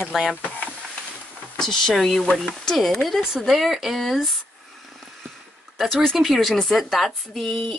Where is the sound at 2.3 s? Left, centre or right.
Centre.